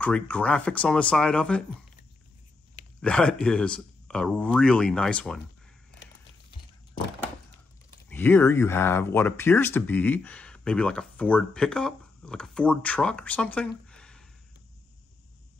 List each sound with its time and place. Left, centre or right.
0.0 s speech: centre
3.0 s speech: centre
8.1 s speech: centre